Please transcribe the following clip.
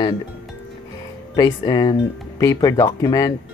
Place in paper document.